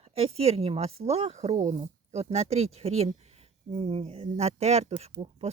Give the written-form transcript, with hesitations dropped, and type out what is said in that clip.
Ефірні масла хрону, от натріть хрін на тертушку.